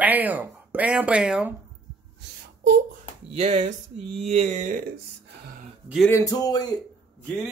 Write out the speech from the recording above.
Bam, bam, bam. Ooh, yes, yes. Get into it. Get